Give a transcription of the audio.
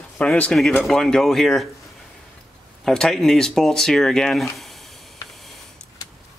But I'm just going to give it one go here. I've tightened these bolts here again.